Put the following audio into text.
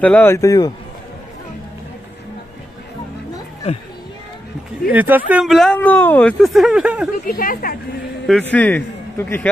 Este lado, ahí te ayudo. Estás temblando, estás temblando. Tu quijada está. Sí, tu quijada.